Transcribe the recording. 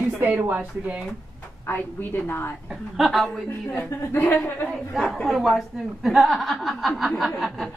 You stay to watch the game? We did not. I wouldn't either. I don't want to watch them.